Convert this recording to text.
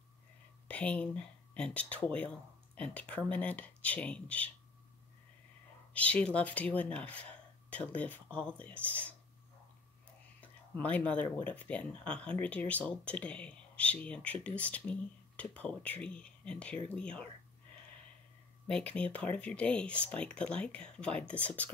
Pain and toil and permanent change. She loved you enough to live all this. My mother would have been 100 years old today. She introduced me to poetry, and here we are. Make me a part of your day. Spike the like, vibe the subscribe.